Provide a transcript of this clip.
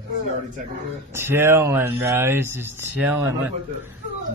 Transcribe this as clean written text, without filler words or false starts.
Chilling, bro. He's just chilling.